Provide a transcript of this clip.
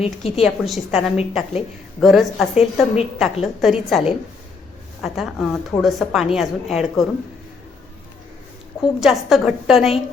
मीठ किती आपण शिजताना मीठ टाकले, गरज असेल तर मीठ टाकलं तरी चालेल. आता थोडंसं पाणी अजून ॲड करून, खूप जास्त घट्ट नाही.